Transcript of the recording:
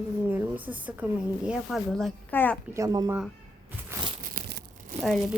Bilmiyorum. Siz sıkılmayın diye fazla dakika yapmayacağım ama. Böyle bir